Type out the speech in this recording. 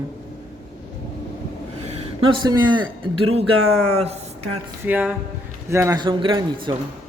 No w sumie druga stacja za naszą granicą.